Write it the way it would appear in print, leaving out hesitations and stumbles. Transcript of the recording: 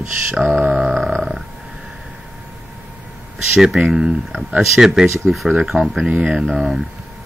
Shipping a ship basically for their company, and.